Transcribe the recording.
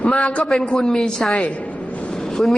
มาก็เป็นคุณมีชัย คุณ